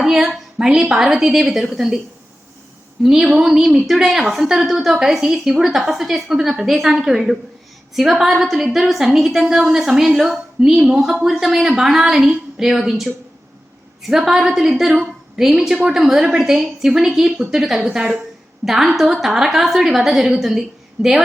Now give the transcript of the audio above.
మళ్ళీ పార్వతీదేవి దొరుకుతుంది. నీవు నీ మిత్రుడైన వసంత ఋతువుతో కలిసి శివుడు తపస్సు చేసుకుంటున్న ప్రదేశానికి వెళ్ళు. శివపార్వతులిద్దరూ సన్నిహితంగా ఉన్న సమయంలో నీ మోహపూరితమైన బాణాలని ప్రయోగించు. శివపార్వతులిద్దరూ ప్రేమించుకోవటం మొదలు పెడితే శివునికి పుత్రుడు కలుగుతాడు. దాంతో తారకాసురుడి వధ జరుగుతుంది.